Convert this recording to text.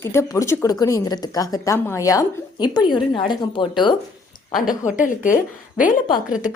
கிட்ட பிடிச்சி கொடுக்கணுங்கிறதுக்காகத்தான் மாயா இப்படி ஒரு நாடகம் போட்டு அந்த ஹோட்டலுக்கு வேலை பார்க்கறதுக்கு.